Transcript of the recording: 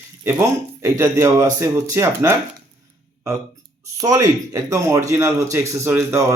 এবং এইটা দেওয়া আছে হচ্ছে আপনার সলিড একদম অরিজিনাল হচ্ছে অ্যাক্সেসরিজ দেওয়া।